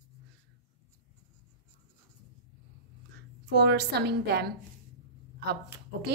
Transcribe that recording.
For summing them up. Okay.